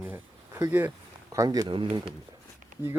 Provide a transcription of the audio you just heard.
크게 관계는 없는 겁니다.